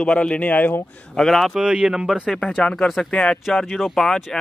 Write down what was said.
दोबारा लेने आए हो। अगर आप ये नंबर से पहचान कर सकते हैं HR 05।